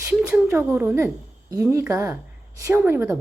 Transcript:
심층적으로는 인이가 시어머니보다